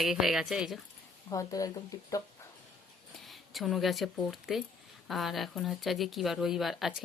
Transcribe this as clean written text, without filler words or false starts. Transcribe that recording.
হয়ে গেছে, এই যে ঘর দোর একদম টিপটপ। ছনু গেছে পড়তে। আর এখন হচ্ছে আজকে কী বার, রবিবার আজকে।